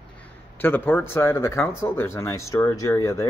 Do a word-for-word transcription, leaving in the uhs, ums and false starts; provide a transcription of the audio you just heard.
To the port side of the console, there's a nice storage area there.